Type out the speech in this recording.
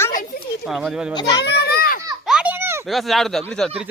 ആ, മതി മതി മതി. വികാസ് ചാടുക, തിരിച്ചു.